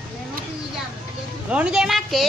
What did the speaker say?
Loni je make.